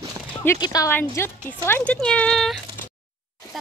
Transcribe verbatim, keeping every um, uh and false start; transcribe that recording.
Yuk kita lanjut di selanjutnya. Kita